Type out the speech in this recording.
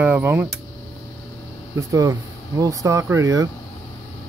On it. Just a little stock radio.